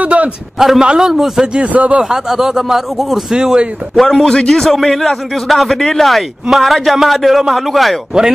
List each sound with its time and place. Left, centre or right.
0.0 s a sound: right
0.7 s speech: centre
1.7 s speech: right
2.0 s speech: centre
3.3 s speech: centre
3.9 s a man's voice: centre
4.3 s a man's voice: centre
5.8 s speech: centre
6.5 s a man's voice: centre